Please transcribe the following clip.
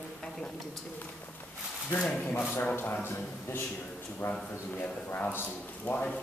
I think he did too. Your name came up several times this year to run for the Brown seat. Why?